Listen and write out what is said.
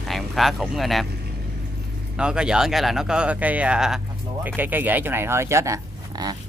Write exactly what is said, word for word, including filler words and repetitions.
Hàng khá khủng anh em. Nó có dở cái là nó có cái cái cái cái rễ chỗ này thôi chết nè. À.